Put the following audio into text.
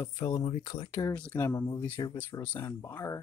Fellow movie collectors, looking at my movies here with Roseanne Barr.